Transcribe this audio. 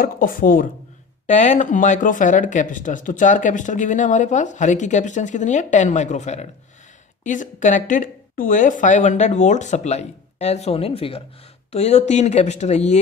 Of 4 10 microfarad capacitors, तो चार capacitor given है हमारे पास, हर एक की कैपेसिटेंस कितनी है 10 microfarad, is connected to a 500 volt supply as shown in figure. तो ये जो तीन कैपेसिटर है, ये